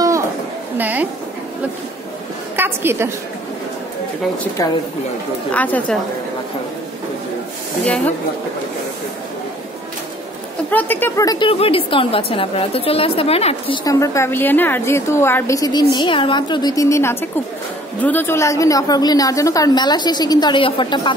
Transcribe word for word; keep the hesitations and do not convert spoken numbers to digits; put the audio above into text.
নেয়। কাজ কি এটা? এটা হচ্ছে ক্যারেট গুলো। আচ্ছা আচ্ছা, যাই হোক, তো প্রত্যেকটা প্রোডাক্টের উপরে ডিসকাউন্ট পাচ্ছেন আপনারা। তো চলে আসতে পারেন আটত্রিশ নম্বর প্যাভিলিয়নে। আর যেহেতু আর বেশি দিন নেই, আর মাত্র দুই তিন দিন আছে, খুব দ্রুত চলে আসবেন এই অফারগুলি নেওয়ার জন্য, কারণ মেলা শেষে কিন্তু আর এই অফারটা পাচ্ছেন।